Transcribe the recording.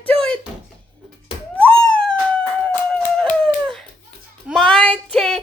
Do it. Mighty.